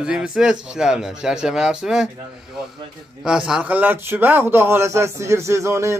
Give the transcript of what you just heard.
O'zingmisiz ishlar bilan? Charchamayapsizmi? Ha, salqinlar tushib, ha, xudo xolasa sigir sezoni.